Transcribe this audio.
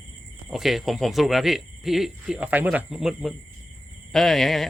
โอเค ผมสรุปนะพี่เอาไฟมืดหน่อยมืดมืด เอออย่างเงี้ยอย่างเงี้ย